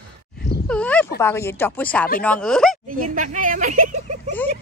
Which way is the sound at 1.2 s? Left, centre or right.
Centre.